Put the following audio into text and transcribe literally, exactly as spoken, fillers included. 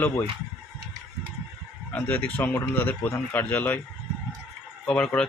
বই। আন্তর্জাতিক সংগঠন, তাদের প্রধান কার্যালয় কভার করার।